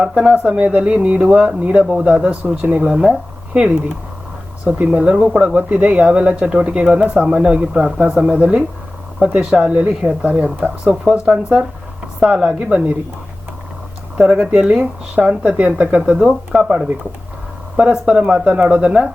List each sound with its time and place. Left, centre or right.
0.2 s speech: centre
12.2 s speech: centre
14.2 s speech: centre